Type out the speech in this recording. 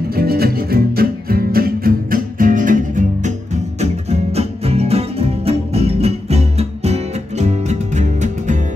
(no speech)